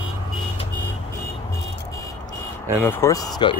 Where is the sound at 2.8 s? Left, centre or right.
Centre.